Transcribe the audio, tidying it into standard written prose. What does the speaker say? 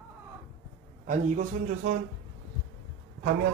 아니, 이거 손 줘, 손. 밤이야.